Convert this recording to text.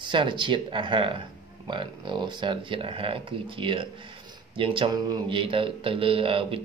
សារជាតិអាហារបាទសារជាតិអាហារគឺជាយើងចង់និយាយទៅលើ។